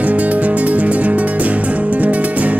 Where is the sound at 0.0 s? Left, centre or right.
Right.